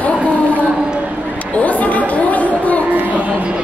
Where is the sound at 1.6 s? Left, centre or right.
Left.